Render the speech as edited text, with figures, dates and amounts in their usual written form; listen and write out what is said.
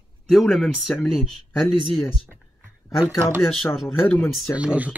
دياولا ما مستعملينش، ها الليزيات، ها الكابلي، ها ال chargeur، هادو ما مستعملينش.